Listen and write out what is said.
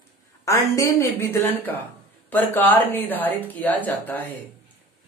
अंडे में विदलन का प्रकार निर्धारित किया जाता है।